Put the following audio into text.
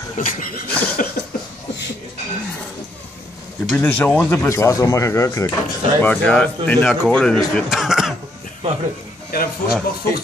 Ich bin ja schon unterbezahlt. Ich weiß, ob man kein Geld kriegt. War gleich in Alkohol investiert. Ja, dann macht.